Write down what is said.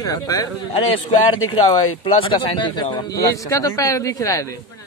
अरे स्क्वायर दिख रहा होगा, प्लस का साइन दिख रहा होगा। ये इसका तो पैर दिख रहा है।